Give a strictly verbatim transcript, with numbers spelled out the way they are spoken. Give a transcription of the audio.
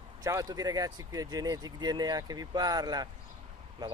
Ciao a tutti ragazzi, qui è Genetic D N A che vi parla. Ma